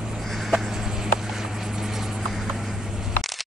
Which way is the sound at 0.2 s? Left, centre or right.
Centre.